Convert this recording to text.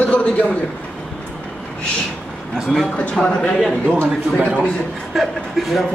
करो, दिख गया मुझे। मैं सुमित 2 घंटे चुप बैठा हूँ। मेरा।